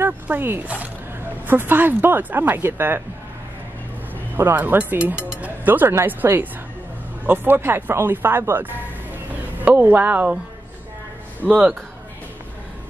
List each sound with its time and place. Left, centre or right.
0.0 s speech: right
4.6 s speech: right
5.1 s music: right
5.9 s a woman's voice: right